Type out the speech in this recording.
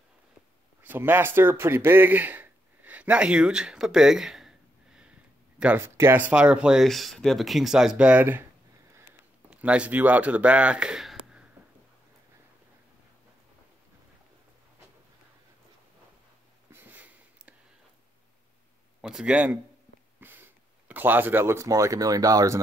So master, pretty big. Not huge, but big. Got a gas fireplace. They have a king-size bed. Nice view out to the back. Once again, a closet that looks more like $1 million than